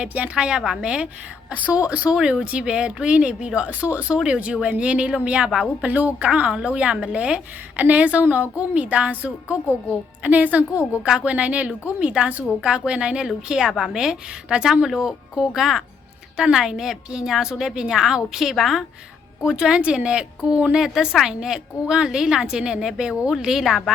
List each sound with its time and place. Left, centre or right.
0.0 s a woman's voice: centre
2.1 s a woman's voice: centre
5.8 s a woman's voice: right
11.0 s a woman's voice: centre
19.4 s a woman's voice: centre